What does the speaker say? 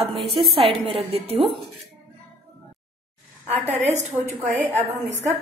अब मैं इसे साइड में रख देती हूँ। आटा रेस्ट हो चुका है। अब हम इसका